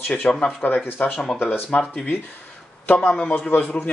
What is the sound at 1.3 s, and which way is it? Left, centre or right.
Speech, centre.